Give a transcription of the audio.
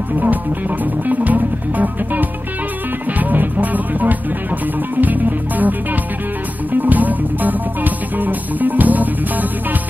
(no speech)